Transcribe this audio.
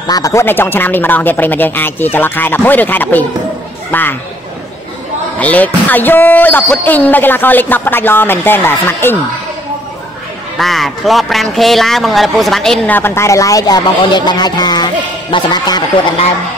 បាទប្រកួតនៅចុងឆ្នាំនេះម្ដងទៀតប្រិយមិត្តយើងអាចជាចន្លោះខែ11ឬខែ12បាទលើកអាយយបាទពុតអ៊ីងបាទកីឡាករលេខ10ផ្ដាច់ល្អមែនទែនបាទស្មាត់អ៊ីងបាទធ្លាប់ 5K ឡើងបងពូសវណ្ណអ៊ីនប៉ុន្តែដោយឡែកបងប្អូនយើងដឹងហើយថាបាទសម្រាប់ការប្រកួតដណ្ដើម។